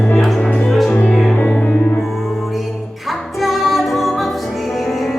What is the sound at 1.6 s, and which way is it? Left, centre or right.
Music, left.